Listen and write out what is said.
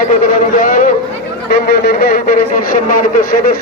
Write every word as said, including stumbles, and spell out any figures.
দল কেন্দ্রীয় নির্বাহী কমিটির সম্মানিত সদস্য।